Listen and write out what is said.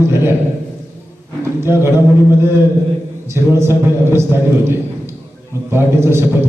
झाल्या आणि त्या घडामोडीमध्ये झिरवाळ साहेब हे अग्रस्थानी होते. मग पहाटेचा शपथ.